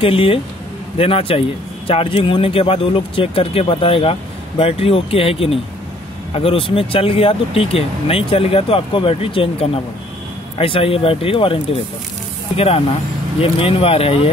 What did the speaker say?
के लिए देना चाहिए। चार्जिंग होने के बाद वो लोग चेक करके बताएगा बैटरी ओके है कि नहीं। अगर उसमें चल गया तो ठीक है, नहीं चल गया तो आपको बैटरी चेंज करना पड़ेगा। ऐसा ये बैटरी का वारंटी रहता है। दिख रहा ना, ये मेन वायर है। ये।